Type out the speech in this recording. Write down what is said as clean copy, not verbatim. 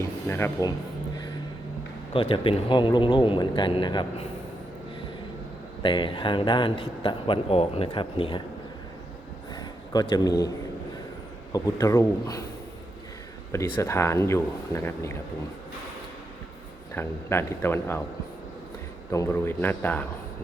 นะครับผม ก็จะเป็นห้องโล่งๆเหมือนกันนะครับ แต่ทางด้านทิศตะวันออกนะครับนี่ฮะ ก็จะมี พระพุทธรูป ประดิษฐานอยู่นะครับนี่ครับผม ทางด้านทิศตะวันออก ตรงบริเวณหน้าต่าง